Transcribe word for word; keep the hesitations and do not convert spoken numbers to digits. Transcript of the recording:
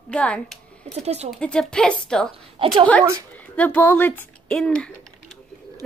Gun. It's a pistol. It's a pistol. It's a Put the bullets in.